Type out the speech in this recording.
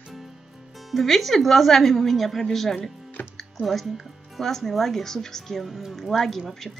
Вы видите, глазами у меня пробежали? Классненько. Классные лаги, суперские лаги вообще.